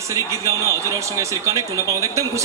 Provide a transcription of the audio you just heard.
यसरी गीत गाउन, हजुरहरूसँग यसरी कनेक्ट हुन पाउँदा एकदम खुसी।